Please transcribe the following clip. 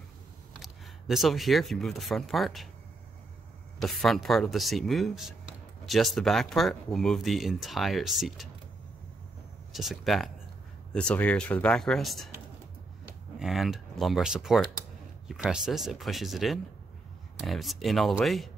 This over here, if you move the front part, the front part of the seat moves. Just the back part will move the entire seat. Just like that. This over here is for the backrest and lumbar support. You press this, it pushes it in, and if it's in all the way,